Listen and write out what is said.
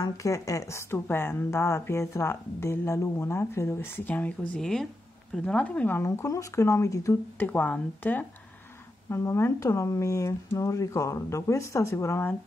Anche è stupenda, la pietra della luna, credo che si chiami così. Perdonatemi, ma non conosco i nomi di tutte quante. Al momento non ricordo. Questa sicuramente.